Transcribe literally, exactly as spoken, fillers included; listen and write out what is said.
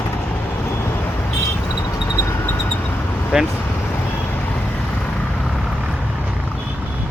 Friends.